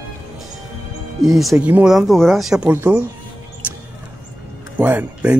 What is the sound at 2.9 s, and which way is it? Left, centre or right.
Speech, centre.